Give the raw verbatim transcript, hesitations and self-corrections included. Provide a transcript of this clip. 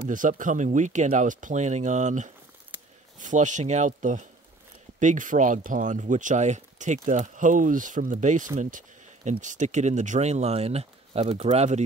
This upcoming weekend, I was planning on flushing out the big frog pond, which I take the hose from the basement and stick it in the drain line. I have a gravity